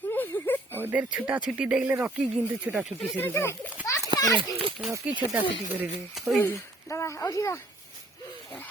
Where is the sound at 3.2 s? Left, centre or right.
Left.